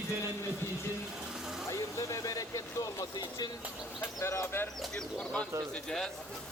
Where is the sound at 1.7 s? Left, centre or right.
Left.